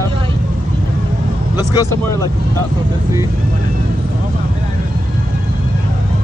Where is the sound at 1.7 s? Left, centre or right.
Centre.